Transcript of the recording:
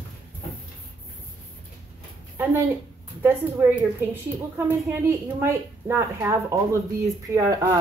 And then this is where your pink sheet will come in handy. You might not have all of these